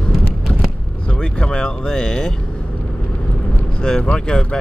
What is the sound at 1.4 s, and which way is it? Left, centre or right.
Speech, left.